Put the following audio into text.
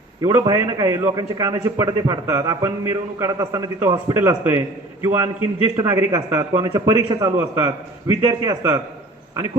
एवढं भयानक आहे, लोकांच्या कानाचे पडदे फाटतात. आपण मिरवणूक काढत असताना तिथं हॉस्पिटल असतंय किंवा आणखीन ज्येष्ठ नागरिक असतात, कोणाच्या परीक्षा चालू असतात, विद्यार्थी असतात आणि खूप.